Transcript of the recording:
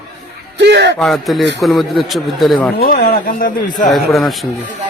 পাড়াতলি কলিমুদ্দিন উচ্চ বিদ্যালয় মাঠ, রায়পুরা নরসিংদী।